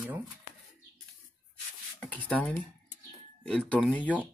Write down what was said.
Aquí está, mire, el tornillo.